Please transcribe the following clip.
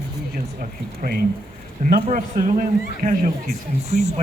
Regions of Ukraine. The number of civilian casualties increased by